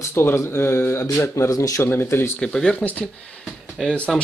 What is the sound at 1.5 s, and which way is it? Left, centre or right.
Speech, left.